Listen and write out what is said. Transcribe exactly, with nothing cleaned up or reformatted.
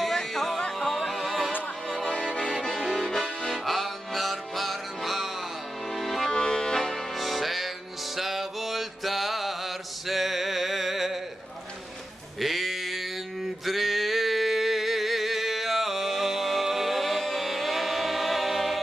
Andar par mar sensa voltarse indrio.